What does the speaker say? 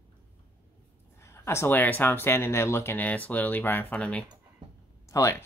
That's hilarious how I'm standing there looking and it's literally right in front of me. Hilarious.